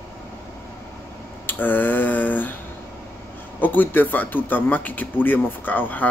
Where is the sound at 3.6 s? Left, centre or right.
Left.